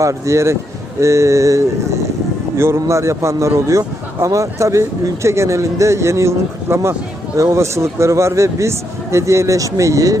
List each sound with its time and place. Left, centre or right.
0.0 s speech: right